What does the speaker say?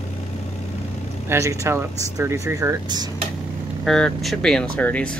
As you can tell, it's 33 hertz. Or it should be in the 30s.